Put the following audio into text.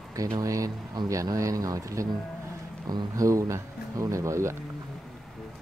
Cây Noel, ông già Noel ngồi trên lưng con hươu nè, hươu này bự ạ.